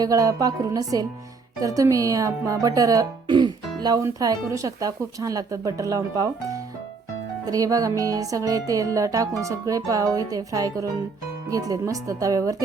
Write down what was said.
वेगळा पाखरू नसेल तर तुम्ही बटर लावून फ्राय करू शकता. खूप छान लागतात बटर लावून पाव. तर हे बघा, मी सगळे तेल टाकून सगळे पाव इथे फ्राय करून घेतलेत मस्त तव्यावर.